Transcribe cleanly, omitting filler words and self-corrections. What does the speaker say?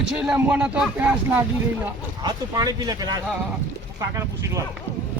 છે એટલે મને તો પ્યાસ લાગી રહી. હા, તું પાણી પી લે પેલા. હા. હું કાકાને પૂછી લઉં.